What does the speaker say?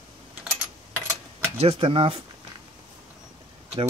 Just enough that